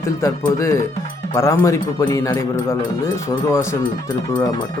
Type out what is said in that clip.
தற்போது பராமரிப்பு பணி நடைபெறுவதால் வந்து சொர்க்கவாசல் திறப்பு விழா மட்டும்.